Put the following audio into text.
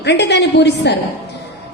అంటే దాన్ని పూరిస్తారు.